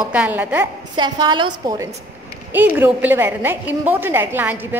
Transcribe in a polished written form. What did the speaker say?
നോക്കാനുള്ളത് സെഫാലോസ്പോറിൻസ്. ഈ ഗ്രൂപ്പിൽ വരുന്ന ഇമ്പോർട്ടൻ്റ് ആയിട്ടുള്ള.